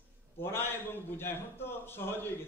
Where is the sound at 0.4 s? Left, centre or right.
Left.